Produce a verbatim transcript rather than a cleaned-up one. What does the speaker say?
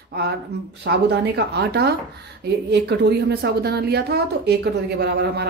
और साबूदाने का आटा, एक कटोरी हमने साबूदाना लिया था तो एक कटोरी के बराबर हमारा।